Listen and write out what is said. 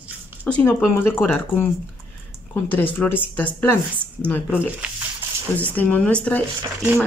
O si no, podemos decorar con tres florecitas planas, no hay problema. Entonces tenemos nuestra imagen.